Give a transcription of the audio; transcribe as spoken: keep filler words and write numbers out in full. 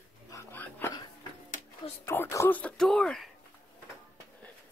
Close the door, close the door.